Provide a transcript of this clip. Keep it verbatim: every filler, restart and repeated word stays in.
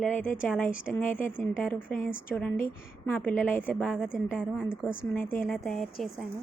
పిల్లలైతే చాలా ఇష్టంగా అయితే తింటారు ఫ్రెండ్స్. చూడండి, మా పిల్లలు అయితే బాగా తింటారు, అందుకోసమనైతే ఇలా తయారు చేశాను.